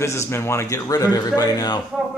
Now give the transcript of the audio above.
Businessmen want to get rid of everybody now.